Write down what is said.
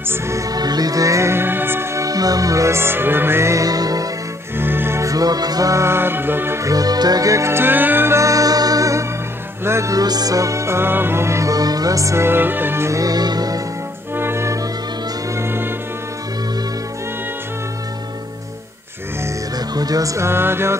Szép lidérc, nem lesz remény, hívlak, várlak, rettegek tőled, legrosszabb álmomban leszel enyém. Félek, hogy az ágyad.